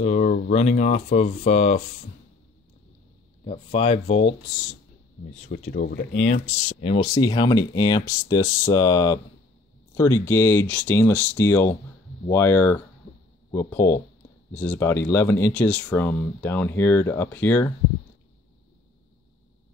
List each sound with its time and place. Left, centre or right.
0.0 s speech: left
3.4 s speech: left
5.5 s speech: left
6.3 s speech: left; by 17.7 s centre